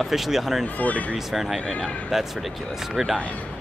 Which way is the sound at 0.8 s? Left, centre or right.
Left.